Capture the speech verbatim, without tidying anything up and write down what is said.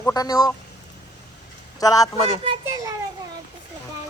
कुठं नाही हो, चला आतमध्ये.